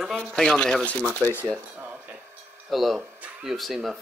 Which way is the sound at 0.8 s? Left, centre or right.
Left.